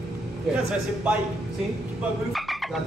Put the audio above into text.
Você vai ser pai? Sim. Que bagulho.